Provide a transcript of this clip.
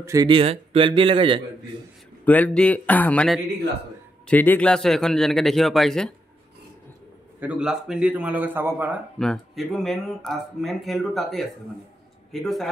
3D হয়, 12D লৈকে যায়। 12D মানে 3D glass হয়। 3D glass হয় এখন, যেনেকৈ দেখিব পাৰিছে। সেইটো গ্লাছ পিন্ধি তোমালোকে চাব পাৰা। সেইটো মেইন খেলটো তাতে আছে, মানে সেইটো চাই।